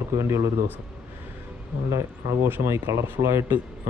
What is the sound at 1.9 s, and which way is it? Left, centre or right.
Speech, right.